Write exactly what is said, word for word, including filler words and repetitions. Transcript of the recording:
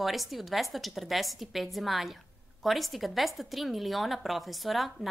Koristi u dvesta četrdeset pet zemalja. Koristi ga dvesta tri miliona profesora.